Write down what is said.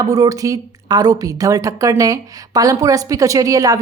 આબુ રોડથી આરોપી ધવલ ઠક્કરને પાલનપુર એસપી કચેરીએ લાવી.